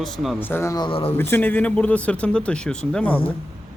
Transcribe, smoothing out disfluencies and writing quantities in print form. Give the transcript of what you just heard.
Olsun abi. Senden Allah razı olsun. Bütün evini burada sırtında taşıyorsun değil mi abi?